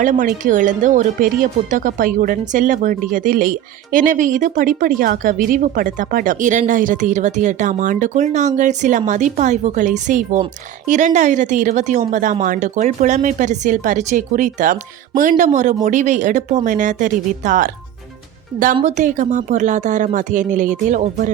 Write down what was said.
4 மணிக்கு எழுந்து ஒரு பெரிய புத்தக பையுடன் செல்ல வேண்டியதில்லை. எனவே இது படிப்படியாக விரிவுபடுத்தப்படும். 2028ஆம் ஆண்டுக்குள் நாங்கள் சில மதிப்பாய்வுகளை செய்வோம். 2029ஆம் ஆண்டுக்குள் புலமை பரிசில் பரீட்சை குறித்த மீண்டும் ஒரு முடிவை எடுப்போம் என தெரிவித்தார். தம்புத்தேகம பொருளாதார மத்திய நிலையத்தில் ஒவ்வொரு